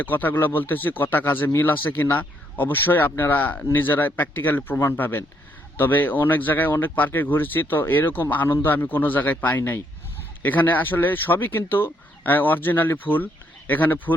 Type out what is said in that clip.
কথাগুলো বলতেছি, কথা কাজে মিল আছে কি না অবশ্যই আপনারা নিজেরাই প্র্যাকটিক্যালি প্রমাণ পাবেন। তবে অনেক জায়গায় অনেক পার্কে ঘুরেছি, তো এরকম আনন্দ আমি কোনো জায়গায় পাই নাই। এখানে আসলে সবই কিন্তু অরিজিনালি ফুল। এখানে ফুল।